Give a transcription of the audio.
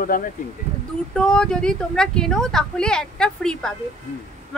দামে তিনটে। দুটো যদি তোমরা কেনো তাহলে একটা ফ্রি পাবে।